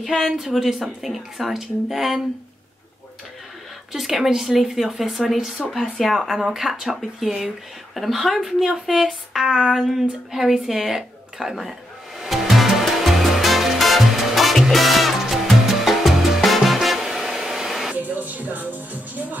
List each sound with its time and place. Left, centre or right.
0.0 s speech: centre
3.9 s speech: centre
12.2 s music: centre
17.9 s speech: right